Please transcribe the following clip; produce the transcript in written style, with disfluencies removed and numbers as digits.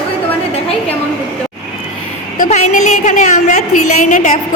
তোমাদের দেখাই কেমন করতে। তো ফাইনালি এখানে আমরা থ্রি লাইনে ট্যাপ।